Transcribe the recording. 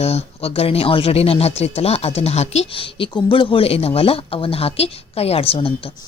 ಒಗ್ಗರಣೆ ಆಲ್ರೆಡಿ ನನ್ನ ಹತ್ರ ಇತ್ತಲ್ಲ, ಅದನ್ನು ಹಾಕಿ ಈ ಕುಂಬಳ ಹೋಳು ಏನವಲ್ಲ ಅವನ್ನು ಹಾಕಿ ಕೈ ಆಡಿಸೋಣಂತ.